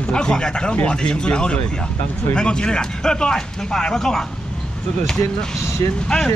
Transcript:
啊，看起来大家拢无偌济青春，好了开啊。咱讲真的啦，好大200我讲啊。这个先。哎。